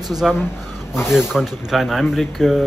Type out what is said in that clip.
Zusammen und ihr konntet einen kleinen Einblick